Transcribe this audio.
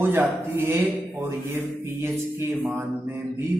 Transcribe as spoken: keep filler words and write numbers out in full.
हो जाती है और ये पीएच के मान में भी।